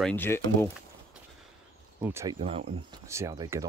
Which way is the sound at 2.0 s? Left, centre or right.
Centre.